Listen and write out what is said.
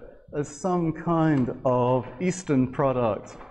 as some kind of Eastern product.